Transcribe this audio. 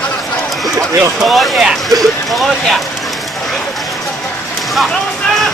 いつも通りや。いつも通りや。